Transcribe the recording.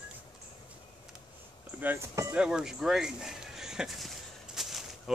That works great.